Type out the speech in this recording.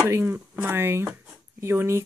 putting my Yonique